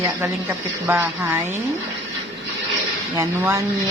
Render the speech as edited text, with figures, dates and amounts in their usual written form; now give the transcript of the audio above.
Galing kapitbahay. Yan, 1.